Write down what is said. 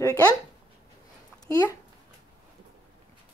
Do it again. Here.